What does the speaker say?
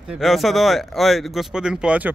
Evo sad ovaj gospodin plaća.